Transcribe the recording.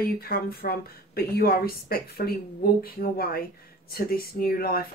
You come from, but you are respectfully walking away to this new life.